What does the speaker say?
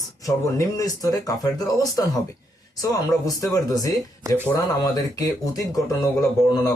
সর্বনিম্ন স্তরে কাফেরদের অবস্থান হবে। সো আমরা বুঝতে পারতেছি যে কোরআন আমাদেরকে অতীত ঘটনাগুলো বর্ণনা।